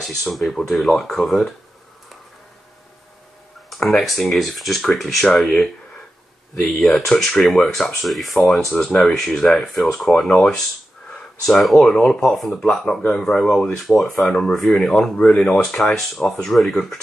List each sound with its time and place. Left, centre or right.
0.0 s speech: centre
3.7 s speech: centre
6.6 s speech: centre
11.6 s speech: centre
15.1 s speech: centre
15.8 s speech: centre